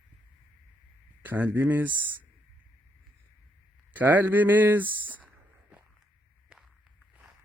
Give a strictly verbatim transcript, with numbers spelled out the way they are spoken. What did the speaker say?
Kalbimiz. Kalbimiz.